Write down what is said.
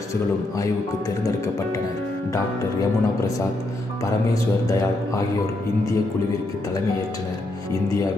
நர்சுகளும் ஆய்வுக்கு தேர்ந்தெடுக்கப்பட்டனர். டாக்டர் யமுனா பிரசாத், பரமேஸ்வர் தயாள் ஆகியோர் இந்திய குழுவிற்கு தலைமையேற்றனர். இந்தியாவின்.